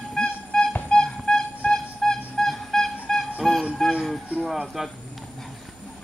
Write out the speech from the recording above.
1, 2, 3, 4.